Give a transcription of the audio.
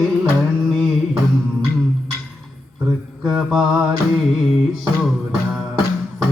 അണിയും തൃക്കപാലീശ്വര.